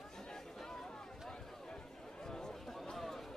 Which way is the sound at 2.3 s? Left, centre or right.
Centre.